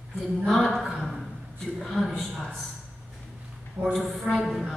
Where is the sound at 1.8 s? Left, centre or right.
Centre.